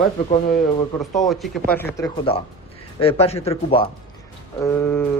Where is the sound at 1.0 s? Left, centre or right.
Centre.